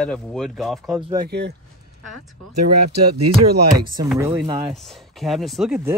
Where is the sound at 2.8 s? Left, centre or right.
Right.